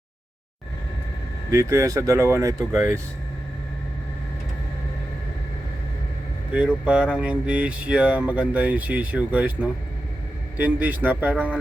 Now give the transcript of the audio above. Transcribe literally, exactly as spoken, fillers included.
Dito yan sa dalawa na ito guys. Pero parang hindi siya maganda yung sisiw guys, no? ten days na parang.